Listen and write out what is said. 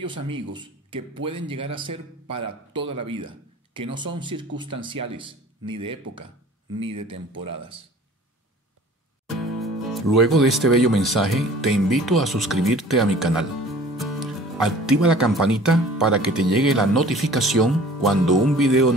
Amigos que pueden llegar a ser para toda la vida, que no son circunstanciales, ni de época, ni de temporadas. Luego de este bello mensaje, te invito a suscribirte a mi canal. Activa la campanita para que te llegue la notificación cuando un video